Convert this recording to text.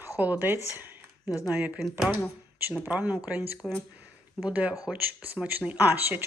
Холодець, не знаю, як він правильно чи неправильно українською, буде хоч смачний. А, ще.